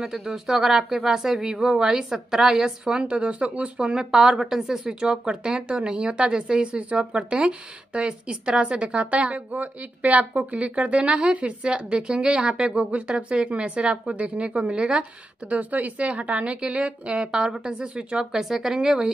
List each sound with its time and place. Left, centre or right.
0.0 s speech: centre
18.4 s speech: centre